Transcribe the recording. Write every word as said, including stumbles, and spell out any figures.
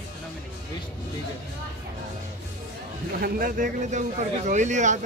अंदर देख ले तो ऊपर कुछ हो ही नहीं रहा।